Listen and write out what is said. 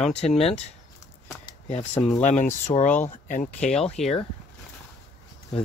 Mountain mint. We have some lemon sorrel and kale here.